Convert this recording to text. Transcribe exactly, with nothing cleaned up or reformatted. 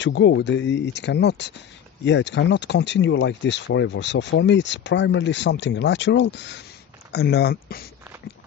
To go. It cannot, yeah, it cannot continue like this forever. So for me, it's primarily something natural, and uh,